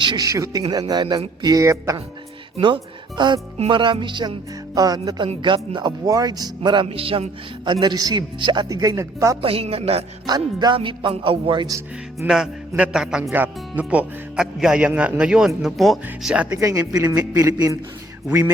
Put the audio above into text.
Shooting na nga ng Pieta, no? At marami siyang natanggap na awards, marami siyang na-receive. Si Ate Guy nagpapahinga na, ang dami pang awards na natatanggap, no po? At gaya nga ngayon, no po, si Ate Guy ngayon Philippine Women.